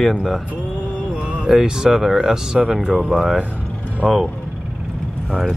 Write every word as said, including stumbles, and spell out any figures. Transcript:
And the A seven or S seven go by. Oh, all right.